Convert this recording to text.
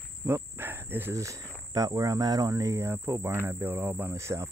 Well, this is about where I'm at on the pole barn I built all by myself.